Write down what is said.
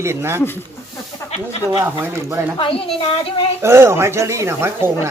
เล่นนะ นี่คือว่าหอยเล่นบ่ได้นะ หอยอยู่ในนาใช่ไหม เออหอยเชอรี่นะหอยโข่งนะ